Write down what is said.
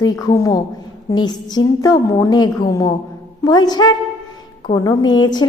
তুই ঘুমো, নিশ্চিন্ত মনে ঘুমো, ভয় ছাড়। কোনো মেয়ে ছেলে।